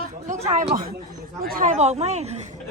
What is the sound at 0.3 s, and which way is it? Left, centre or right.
A woman's voice, centre.